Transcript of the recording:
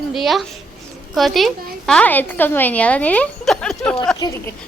రియా కోతి ఎత్తుకొని పోయింది కదా నీది.